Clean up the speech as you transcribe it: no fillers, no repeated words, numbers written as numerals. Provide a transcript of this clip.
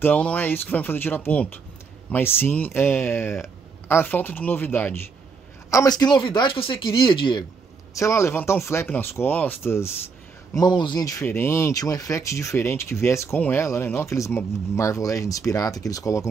Então não é isso que vai me fazer tirar ponto, mas sim a falta de novidade. Ah, mas que novidade que você queria, Diego? Sei lá, levantar um flap nas costas, uma mãozinha diferente, um effect diferente que viesse com ela, né? Não aqueles Marvel Legends pirata que eles colocam.